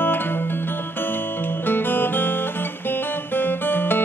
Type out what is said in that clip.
(no speech)